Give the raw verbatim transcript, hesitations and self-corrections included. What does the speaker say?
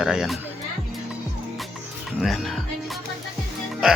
Ayan. Ayan.